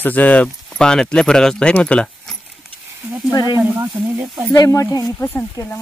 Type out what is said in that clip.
तसं पाण्यात लय फरक असतो आहे का तुला? बरं, लय मोठ्याने पसंत केलं.